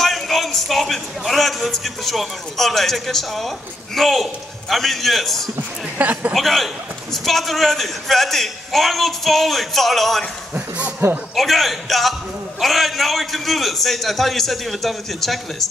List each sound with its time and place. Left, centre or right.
0.0 s speech: centre
5.6 s speech: right
6.3 s speech: centre
11.0 s a man's voice: right
11.3 s speech: centre